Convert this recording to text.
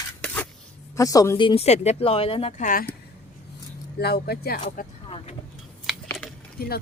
ผสมดินเสร็จเรียบร้อยแล้วนะคะ เราก็จะเอากระถาง ที่เรา